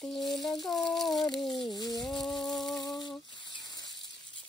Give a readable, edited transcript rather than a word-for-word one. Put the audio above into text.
लगोरियो।